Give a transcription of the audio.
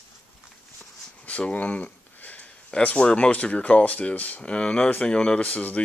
So that's where most of your cost is. And another thing you'll notice is